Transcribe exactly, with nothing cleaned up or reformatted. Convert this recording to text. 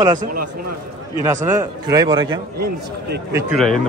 Bolasi? Enasini kuragi bor ekan. Endi chiqibdi. Ikki kurak endi.